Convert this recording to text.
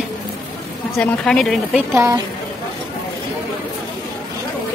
Sa mga karne during the pita.